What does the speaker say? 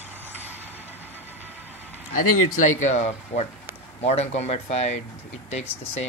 I think it's like what Modern Combat 5. It takes the same.